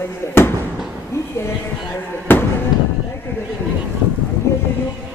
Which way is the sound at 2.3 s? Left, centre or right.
Left.